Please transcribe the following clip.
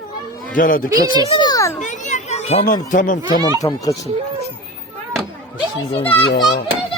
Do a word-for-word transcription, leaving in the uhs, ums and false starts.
Gel hadi kaçın. Olalım. Tamam tamam tamam tamam kaçın. Kaçın. Kaçın döndü ya.